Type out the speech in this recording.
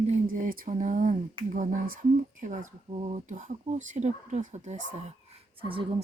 근데 이제 저는 이거는 삽목해가지고도 하고 씨를 뿌려서도 했어요. 그래서 지금.